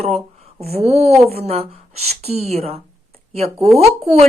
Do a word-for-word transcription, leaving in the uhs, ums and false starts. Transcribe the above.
Вовна, шкіра. Якого кольору?